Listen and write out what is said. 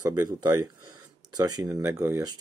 Sobie tutaj coś innego jeszcze.